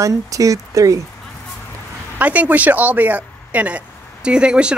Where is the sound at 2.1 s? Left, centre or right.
Right.